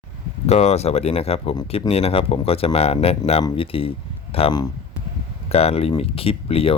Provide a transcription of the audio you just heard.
ก็สวัสดีนะครับผมคลิปนี้นะครับผมก็จะมาแนะนำวิธีทำการรีมิกคลิป Reel.